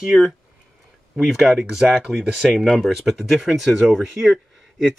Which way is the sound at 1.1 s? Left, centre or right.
Centre.